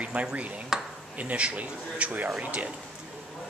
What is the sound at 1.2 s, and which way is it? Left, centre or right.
Speech, right.